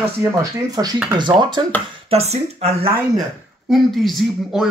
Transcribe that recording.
Lasse hier mal stehen, verschiedene Sorten. Das sind alleine um die 7 Euro.